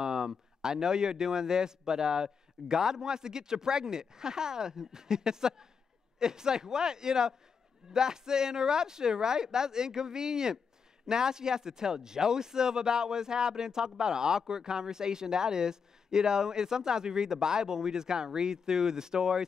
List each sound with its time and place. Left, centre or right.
0.0 s speech: right